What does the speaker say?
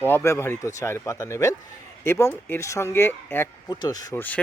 অব্যবহৃত চায়ের পাতা নেবেন এবং এর সঙ্গে এক মুঠো সর্ষে।